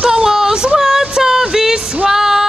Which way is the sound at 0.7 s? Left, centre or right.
Centre.